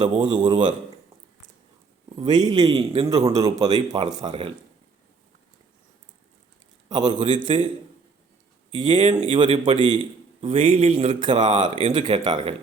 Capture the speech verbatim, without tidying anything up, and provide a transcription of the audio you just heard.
போது ஒருவர் வெயிலில் நின்று கொண்டிருப்பதை பார்த்தார்கள். அவர் குறித்து, ஏன் இவர் இப்படி வெயிலில் நிற்கிறார் என்று கேட்டார்கள்.